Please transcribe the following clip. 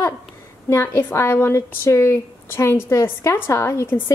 Now if I wanted to change the scatter, you can see